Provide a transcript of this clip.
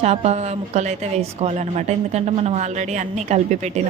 చేప ముక్కలు అయితే వేసుకోవాలన్నమాట. ఎందుకంటే మనం ఆల్రెడీ అన్నీ కలిపి పెట్టిన.